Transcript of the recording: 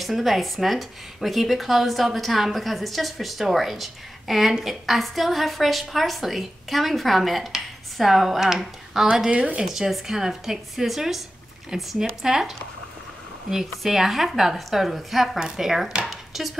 In the basement. We keep it closed all the time because it's just for storage. And I still have fresh parsley coming from it. So all I do is just kind of take scissors and snip that. And you can see I have about a third of a cup right there. Just put